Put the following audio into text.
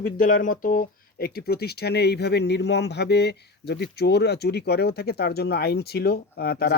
বিদ্যালয়ের মতো একটি প্রতিষ্ঠানে এইভাবে নির্মমভাবে যদি চোর চুরি করেও থাকে, তার জন্য আইন ছিল, তারা।